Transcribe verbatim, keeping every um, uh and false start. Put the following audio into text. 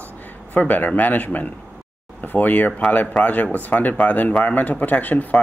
For better management. The four-year pilot project was funded by the Environmental Protection Fund.